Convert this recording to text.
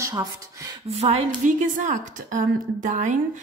Weil, wie gesagt, dein